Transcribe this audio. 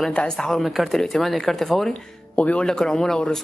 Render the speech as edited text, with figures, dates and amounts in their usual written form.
اللي انت عايز تحوله من كارت الائتمان لكارت فوري، وبيقول لك العمولة والرسوم.